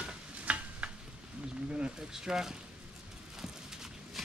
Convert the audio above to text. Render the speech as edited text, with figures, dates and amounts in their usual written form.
Is we're going to extract.